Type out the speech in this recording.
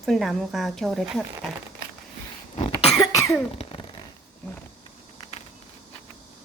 나무가 겨울에 폈다.